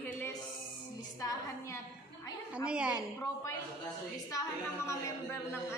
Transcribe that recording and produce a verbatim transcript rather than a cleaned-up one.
Angeles, listahan niya. Ayan, Ano yan? update profile. Listahan ng mga member ng